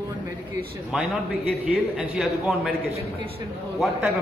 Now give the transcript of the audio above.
On medication. Might not be get healed and she has to go on medication. Medication. What type of